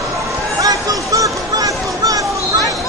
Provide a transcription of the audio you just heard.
Wrestle, circle, wrestle, wrestle, wrestle.